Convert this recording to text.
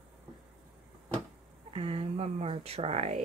And one more try.